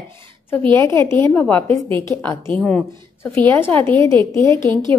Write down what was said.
Sophia कहती है मैं वापस दे के आती हूँ। सोफिया जाती है, देखती है किंग की।